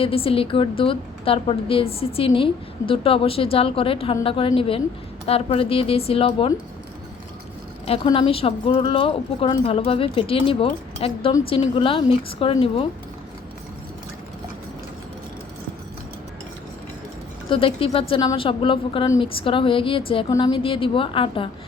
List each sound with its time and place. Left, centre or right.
0.0 s a woman's voice: left
7.9 s a woman's voice: left
17.5 s a woman's voice: left